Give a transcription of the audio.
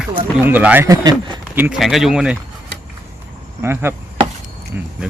ยุงก็หลาย กินแข็งก็ยุงวันนี้ มาครับ เดี๋ยว